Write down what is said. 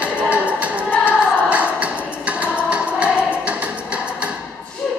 One in the front.